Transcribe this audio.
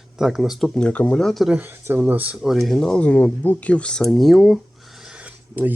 Так, наступні акумулятори. Це у нас оригінал з ноутбуків Sanyo.